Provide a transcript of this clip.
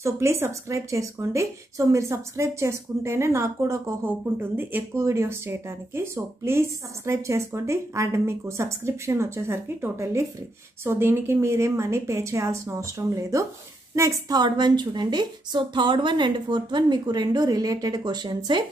So please subscribe చేసుకోండి. So మీరు subscribe చేసుకుంటేనే నాకు కూడా ఒక హోప్ ఉంటుంది ఎక్కువ వీడియోస్ చేయడానికి. So please subscribe చేసుకోండి. అండ్ మీకు సబ్స్క్రిప్షన్ వచ్చేసరికి totally free. So దీనికి మీరేం మనీ పే చేయాల్సిన అవసరం లేదు. Next third one చూడండి. So third one and fourth one మీకు రెండు రిలేటెడ్ క్వశ్చన్సే.